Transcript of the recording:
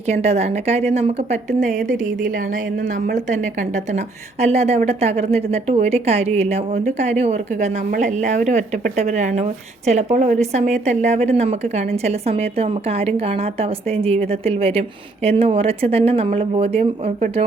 ക്കേണ്ടതാണ്. കാര്യം നമുക്ക് പറ്റുന്ന ഏത് രീതിയിലാണ് എന്ന് നമ്മൾ തന്നെ കണ്ടെത്തണം. അല്ലാതെ അവിടെ തകർന്നിരുന്നിട്ട് ഒരു കാര്യമില്ല. ഒരു കാര്യം ഓർക്കുക, നമ്മളെല്ലാവരും ഒറ്റപ്പെട്ടവരാണ്. ചിലപ്പോൾ ഒരു സമയത്ത് എല്ലാവരും നമുക്ക് കാണും, ചില സമയത്ത് നമുക്ക് ആരും കാണാത്ത അവസ്ഥയും ജീവിതത്തിൽ വരും എന്ന് ഉറച്ച് തന്നെ നമ്മൾ ബോധ്യപ്പെട്ട്.